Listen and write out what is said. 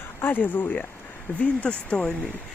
Алілуя! Він достойний.